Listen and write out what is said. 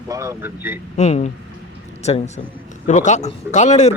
வாழை வந்துருச்சு. ம், சரிங்க சார். இப்போ கால்நடை.